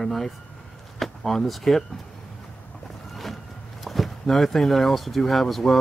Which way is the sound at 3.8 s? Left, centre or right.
Centre.